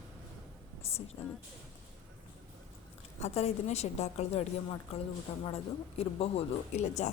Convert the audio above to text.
ಆ ಥರ ಇದನ್ನೇ ಶೆಡ್ ಹಾಕೊಳ್ಳೋದು, ಅಡುಗೆ ಮಾಡ್ಕೊಳ್ಳೋದು, ಊಟ ಮಾಡೋದು ಇರಬಹುದು. ಇಲ್ಲ ಜಾಸ್ತಿ.